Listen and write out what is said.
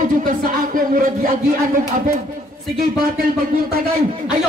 Jud ka sa ako murag giagian og abog. Sige battle pagbuntagay. Ayaw.